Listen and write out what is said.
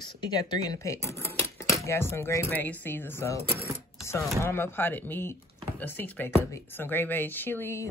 It got 3 in the pack. Got some Great Value season salt, some Armour potted meat, a 6-pack of it, some Great Value chili.